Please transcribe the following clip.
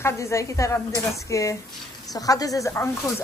খাদিজা কিতা রান্ধে আজকে? So Khadija's uncle's.